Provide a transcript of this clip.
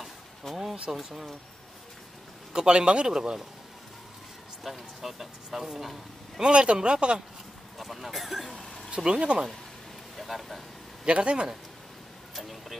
Oh, setahun setengah. Ke Palembangnya udah berapa lama? Setahun setengah. Emang lahir tahun berapa, Kang? 86. Sebelumnya kemana? Jakarta. Jakarta yang mana? Tanjung Priok.